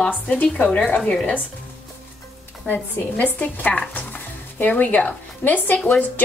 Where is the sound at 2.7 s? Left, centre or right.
Left.